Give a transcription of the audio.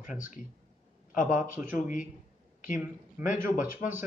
Conference की। अब आप सोचोगी कि मैं जो बचपन से।